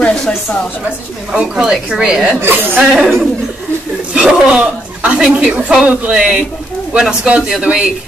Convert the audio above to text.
So far? I won't call it career, but I think it was probably when I scored the other week.